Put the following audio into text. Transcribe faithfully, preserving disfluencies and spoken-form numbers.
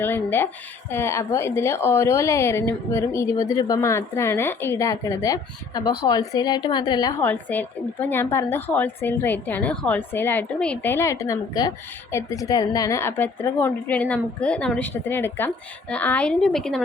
ഉണ്ട്. അപ്പോൾ ഇതിൽ ഓരോ ലെയറിനും വെറും ഇരുപത് രൂപ മാത്രമാണ് ഈടാക്കുന്നത്. അപ്പോൾ ഹോൾസെയിലായിട്ട് മാത്രമല്ല, ഹോൾസെയിൽ ഇപ്പോൾ ഞാൻ പറഞ്ഞത് ഹോൾസെയിൽ റേറ്റാണ്. ഹോൾസെയിലായിട്ടും റീറ്റെയിലായിട്ടും നമുക്ക് എത്തിച്ചു തരുന്നതാണ്. അപ്പോൾ എത്ര ക്വാണ്ടിറ്റി വേണമെങ്കിൽ നമുക്ക് നമ്മുടെ ഇഷ്ടത്തിന് എടുക്കാം. ആയിരം രൂപയ്ക്ക് നമ്മൾ.